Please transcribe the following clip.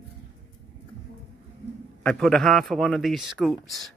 I put a half of one of these scoops.